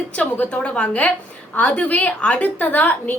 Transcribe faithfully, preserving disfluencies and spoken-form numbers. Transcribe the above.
சிரிச்ச முகத்தோட வாங்க. அதுவே அடுத்ததா நீங்க.